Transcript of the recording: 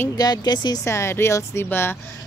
Thank God kasi sa Reels, 'di ba?